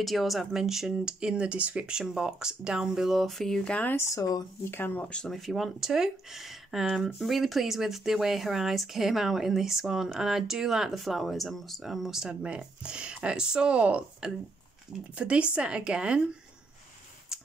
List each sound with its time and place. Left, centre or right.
0.0 s speech: centre
3.9 s speech: left
5.0 s speech: centre
5.3 s speech: centre
17.3 s a sound: centre